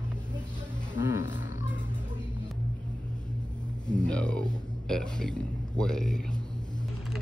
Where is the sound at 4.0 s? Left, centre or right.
Centre.